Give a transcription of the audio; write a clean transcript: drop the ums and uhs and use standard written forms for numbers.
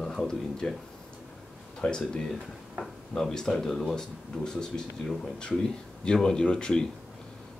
How to inject twice a day. Now we start with the lowest doses, which is 0.3, 0.03.